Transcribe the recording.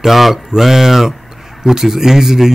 DocRamp, which is easy to